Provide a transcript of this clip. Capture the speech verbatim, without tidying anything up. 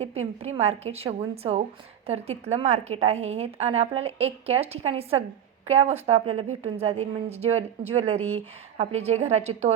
ते पिंपरी मार्केट, शगुन चौक, तर तिथलं मार्केट आहे हे. आणि आपल्याला एकाच ठिकाणी सगळ्या वस्तू आपल्याला भेटून जातील, म्हणजे ज्वेल ज्वेलरी, आपले जे घराचे तो.